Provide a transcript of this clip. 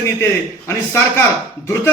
येते आणि सरकार धूर्त.